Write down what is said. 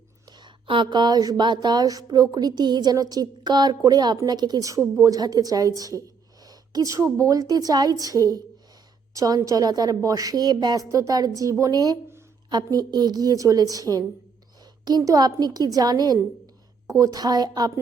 আকাশ, বাতাস, প্রকৃতি যেন চিৎকার করে আপনাকে কিছু বোঝাতে চাইছে, কিছু বলতে চাইছে। চঞ্চলতার বশে ব্যস্ততার জীবনে আপনি এগিয়ে চলেছেন, কিন্তু আপনি কি জানেন কোথায়?